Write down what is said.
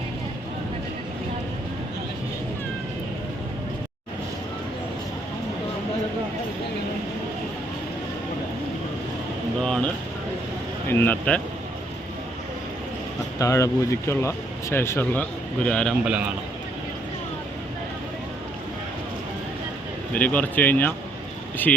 ഇതാണ് ഇന്നത്തെ അത്താഴ പൂജയ്ക്കുള്ള ശേഷമുള്ള ഗുരുവായൂർ അമ്പലനട. ഇവർ കുറച്ച് കഴിഞ്ഞാൽ.